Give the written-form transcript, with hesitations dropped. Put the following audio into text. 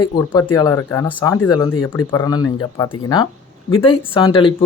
உற்பத்தியாளருக்கான சான்றிதழ் வந்து எப்படி பெறணும்னு நீங்கள் பார்த்தீங்கன்னா, விதை சான்றளிப்பு.